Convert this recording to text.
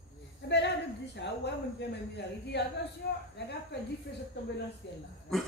Ében, Labib di sa, ou wè moun ki enmen mirak. I di, atansyon, lè ka fè difé sot tonbé nan syèl-la.